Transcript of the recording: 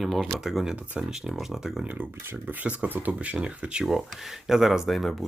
Nie można tego nie docenić, nie można tego nie lubić. Jakby wszystko, co tu by się nie chwyciło. Ja zaraz zdejmę.